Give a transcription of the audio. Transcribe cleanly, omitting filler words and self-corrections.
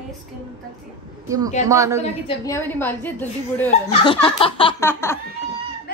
Skin उतरती है। ये मानो की चपलियां मेरी मार जल्दी बूढ़े हो जाते।